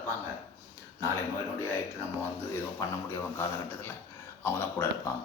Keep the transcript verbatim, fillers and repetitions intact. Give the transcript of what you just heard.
இருப்பாங்க. நாளை நோய் நொடி ஆகிட்டு நம்ம வந்து எதுவும் பண்ண முடியாத காலகட்டத்தில் அவங்க தான் கூட இருப்பாங்க.